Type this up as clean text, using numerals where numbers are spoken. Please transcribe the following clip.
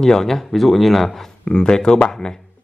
Nhiều nhé. Ví dụ như là về cơ bản này.